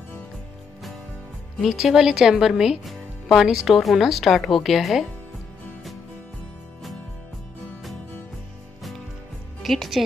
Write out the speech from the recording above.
नीचे वाले चैम्बर में पानी स्टोर होना स्टार्ट हो गया है। Kit change.